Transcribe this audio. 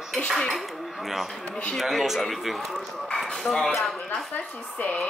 Is she? Yeah. Jen knows everything. Don't tell me. Last time she said.